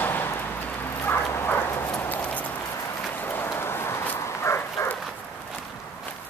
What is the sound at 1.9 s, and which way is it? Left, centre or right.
Clip-clop, left.